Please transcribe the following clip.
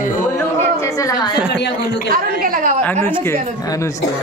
गोलू के अच्छे से लगाया। बढ़िया गोलू के। अरुण के लगाओ। अनुज के, अनुज के।